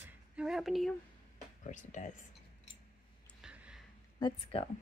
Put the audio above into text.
Never happened to you? Of course it does. Let's go.